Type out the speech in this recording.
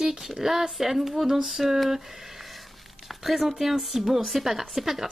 Là, c'est à nouveau dans ce... présenté ainsi. Bon, c'est pas grave, c'est pas grave.